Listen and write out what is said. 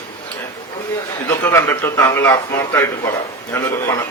ഇതൊക്കെ കണ്ടിട്ട് താങ്കൾ ആത്മാർത്ഥമായിട്ട് പറ, ഞാനൊരു.